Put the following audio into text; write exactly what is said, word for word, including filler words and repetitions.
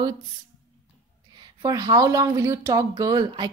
For how long will you talk, girl? I